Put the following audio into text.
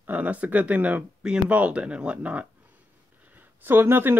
That's a good thing to be involved in and whatnot. So if nothing to